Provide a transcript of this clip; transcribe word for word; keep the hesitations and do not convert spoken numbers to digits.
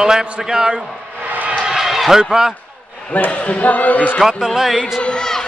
Laps to go. Hooper, he's got the lead.